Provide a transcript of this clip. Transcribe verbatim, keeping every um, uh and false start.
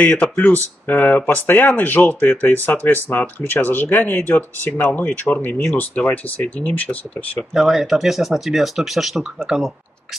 Это плюс э, постоянный, желтый это, соответственно, от ключа зажигания идет сигнал, ну и черный минус. Давайте соединим сейчас это все. Давай, это ответственность на тебе, сто пятьдесят штук на кону.